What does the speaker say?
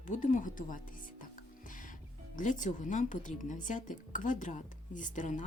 Будемо готуватися так. Для цього нам потрібно взяти квадрат зі сторонами.